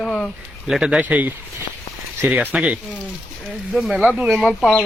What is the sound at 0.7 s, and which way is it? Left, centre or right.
Speech, centre.